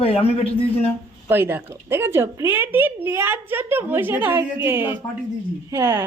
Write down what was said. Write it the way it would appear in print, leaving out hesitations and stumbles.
আমি বেটে দিয়েছি না। ওই দেখো, দেখেছো, ক্রেডিট নেওয়ার জন্য বসে থাকে। ফাটিয়ে দিয়েছি। হ্যাঁ।